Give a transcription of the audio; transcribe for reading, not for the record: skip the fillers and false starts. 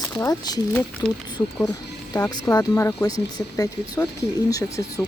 Склад, чи є тут цукор? Так, склад маракуйя 75%, інше це цукор.